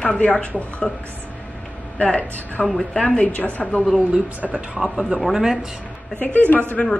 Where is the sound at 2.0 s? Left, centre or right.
Left.